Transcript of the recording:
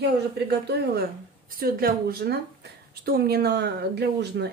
Я уже приготовила все для ужина. Что у меня для ужина?